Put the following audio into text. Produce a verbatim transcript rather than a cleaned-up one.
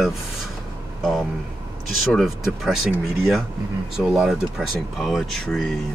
Of um, just sort of depressing media. Mm-hmm. So a lot of depressing poetry.